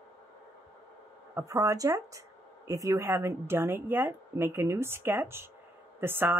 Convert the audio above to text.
A project, if you haven't done it yet, make a new sketch. The size.